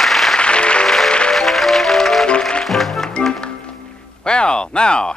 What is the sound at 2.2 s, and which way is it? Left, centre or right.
Music, left.